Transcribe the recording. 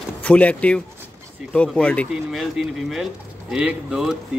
Full active, top quality. 3 mail 3 female, 1 2 3।